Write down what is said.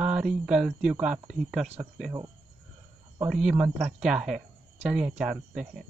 सारी गलतियों को आप ठीक कर सकते हो। और ये मंत्र क्या है, चलिए जानते हैं।